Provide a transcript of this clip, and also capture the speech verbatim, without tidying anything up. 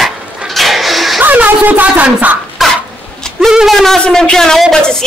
Na na so tata nsa. Ah, me wa na so mentwɛn na wo ba sisi.